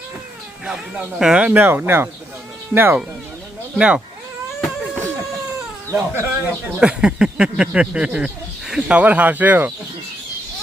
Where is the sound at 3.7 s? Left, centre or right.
Centre.